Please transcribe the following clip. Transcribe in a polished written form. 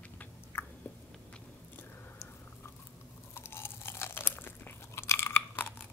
(no speech)